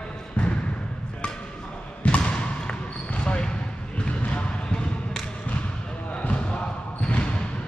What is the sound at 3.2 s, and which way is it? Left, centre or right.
Basketball bounce, left.